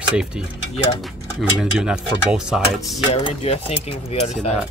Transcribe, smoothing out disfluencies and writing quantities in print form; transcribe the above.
Safety. Yeah. And we're going to do that for both sides. Yeah, we're going to do the same thing for the other side.